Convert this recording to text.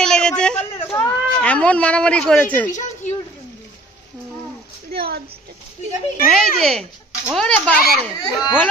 লেগেছে, এমন মারামারি করেছে। এই যে, ওরে বাবারে।